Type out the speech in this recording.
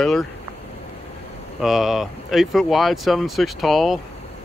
Trailer. 8 foot wide, 7'6" tall.